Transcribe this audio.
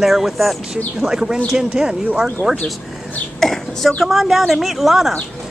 There with that, she like a Rin Tin Tin. You are gorgeous. So come on down and meet Lana.